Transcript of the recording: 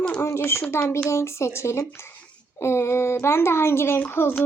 Ama önce şuradan bir renk seçelim. Ben de hangi renk olduğunu